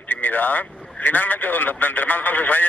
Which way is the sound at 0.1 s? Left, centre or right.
Left.